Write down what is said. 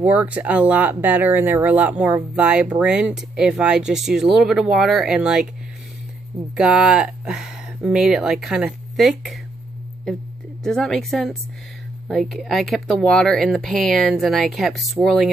Worked a lot better and they were a lot more vibrant if I just used a little bit of water and like made it like kind of thick. Does that make sense? Like I kept the water in the pans and I kept swirling.